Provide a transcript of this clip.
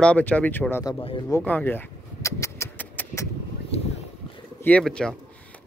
बड़ा बच्चा भी छोड़ा था बाहर, वो कहाँ गया? ये बच्चा।